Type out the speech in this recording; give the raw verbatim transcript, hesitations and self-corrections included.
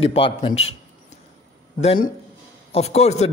Department. Then, of course, the